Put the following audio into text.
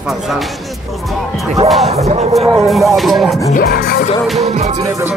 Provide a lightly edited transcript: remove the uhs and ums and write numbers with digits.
Fazan.